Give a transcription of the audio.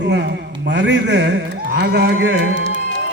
ಮರಿದೆ ಆಗಾಗ್ಗೆ.